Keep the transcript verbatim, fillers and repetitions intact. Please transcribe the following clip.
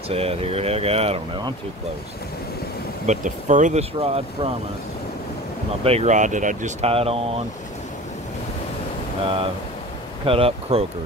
At here, heck, I don't know. I'm too close. But the furthest rod from us, my big rod that I just tied on, uh, cut up croaker.